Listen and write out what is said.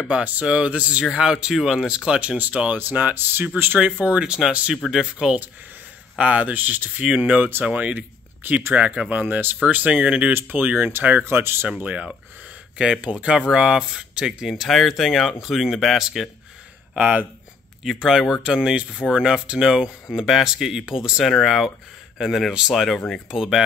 Boss, so this is your how-to on this clutch install. It's not super straightforward, it's not super difficult. There's just a few notes I want you to keep track of on this. First thing you're going to do is pull your entire clutch assembly out. Okay, pull the cover off, take the entire thing out, including the basket. You've probably worked on these before enough to know on the basket you pull the center out and then it'll slide over and you can pull the